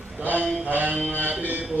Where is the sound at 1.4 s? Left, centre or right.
Right.